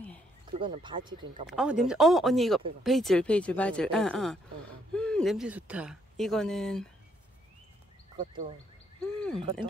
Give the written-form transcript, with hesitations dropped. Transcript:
그거는 바질인가 뭐. 냄새. 언니 이거 그거. Basil, basil, 바질. 응, 응. 응. 냄새 좋다. 이거는 그것도. 냄새.